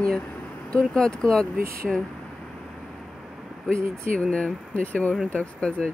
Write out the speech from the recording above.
Только от кладбища позитивное, если можно так сказать.